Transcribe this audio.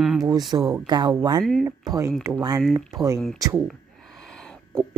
Umbuzo ka-1.1.2.